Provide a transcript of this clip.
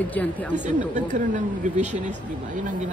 Estudyante ang Kasi totoo. Nagkaroon ng revisionist, di ba? Yun ang